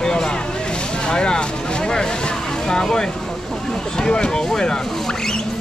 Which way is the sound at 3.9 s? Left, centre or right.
Centre.